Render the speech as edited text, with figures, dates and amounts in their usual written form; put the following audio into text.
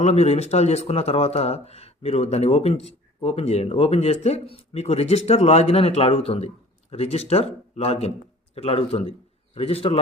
మీరు ఇన్స్టాల్ చేసుకున్న తర్వాత మీరు దాన్ని ఓపెన్ చేయండి. ఓపెన్ చేస్తే మీకు రిజిస్టర్ లాగిన్ అని ఇట్లా అడుగుతుంది. రిజిస్టర్ లాగిన్ ఇట్లా అడుగుతుంది. రిజిస్టర్.